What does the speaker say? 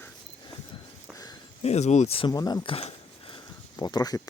І з вулиці Симоненка потрохи